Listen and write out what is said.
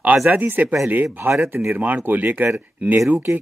आजादी से पहले भारत निर्माण को लेकर नेहरू के